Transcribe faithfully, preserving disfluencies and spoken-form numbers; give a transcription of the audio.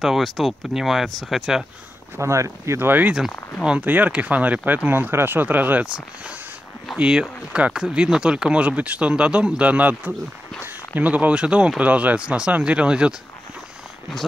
Световой столб поднимается, хотя фонарь едва виден. Он-то яркий фонарь, поэтому он хорошо отражается. И как? Видно только, может быть, что он до дома, да над, немного повыше дома продолжается. На самом деле он идет.